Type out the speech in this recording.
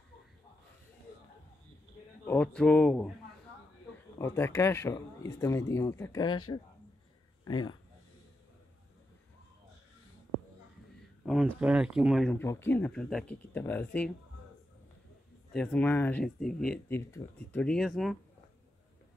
Outra caixa, ó. Isso também tem outra caixa. Aí, ó. Vamos para aqui mais um pouquinho, na frente aqui que tá vazio. Tem uma agência de turismo.